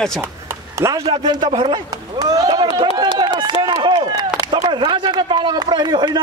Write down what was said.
छ। लाज लाग्दैन तपाईहरुलाई? तपाईहरु गणतन्त्रको सेना हो, तपाई राजाको पालाको प्रहरी होइन।